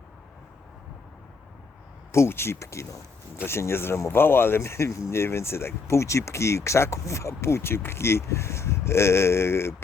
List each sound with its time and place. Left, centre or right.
2.1 s speech: left